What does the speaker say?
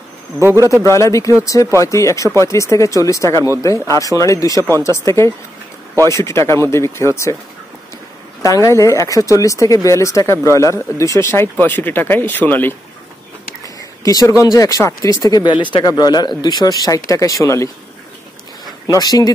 বগুড়াতে ব্রয়লার বিক্রি হচ্ছে 135 থেকে 40 টাকার মধ্যে, আর সোনালি 250 থেকে 65 টাকার মধ্যে বিক্রি হচ্ছে। টাঙ্গাইলে 140 থেকে 42 টাকা ব্রয়লার, 260-65 টাকায় সোনালি। কিশোরগঞ্জে 138 থেকে 42 টাকা ব্রয়লার, 260 টাকায় সোনালি। নরসিংদী।